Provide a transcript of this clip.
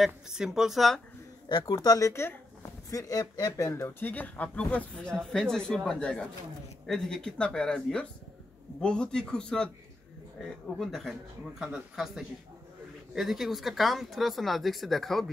एक सिंपल सा एक कुर्ता लेके फिर ए पहन लो, ठीक है, आप लोगों का फैंसी सूट बन जाएगा। ये देखिए कितना प्यारा है व्यूअर्स, बहुत ही खूबसूरत। उगुन देखाइन, उगुन खास देखिए, ये देखिए उसका काम थोड़ा सा नजदीक से दिखाओ।